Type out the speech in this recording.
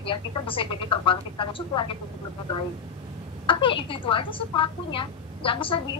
Ya, kita bisa jadi terbangkitkan juga gitu untuk lebih baik. Tapi ya itu-itu aja sih pelakunya, nggak bisa di.